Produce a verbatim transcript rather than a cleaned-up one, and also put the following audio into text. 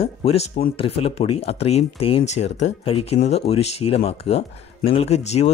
ഒരു സ്പൂൺ ത്രിഫലപ്പൊടി അത്രയും തേൻ ചേർത്ത് കഴിക്കുന്നത് ഒരു ശീലമാക്കുക. നിങ്ങൾക്ക് ജീവ